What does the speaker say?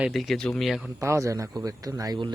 এদিকে জমি এখন পাওয়া যায় না খুব একটা, নাই বললে।